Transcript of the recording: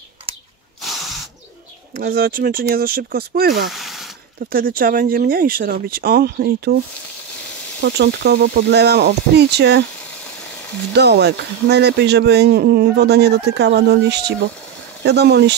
No zobaczymy, czy nie za szybko spływa. To wtedy trzeba będzie mniejsze robić. O, i tu początkowo podlewam obficie w dołek. Najlepiej, żeby woda nie dotykała do liści, bo wiadomo, liście.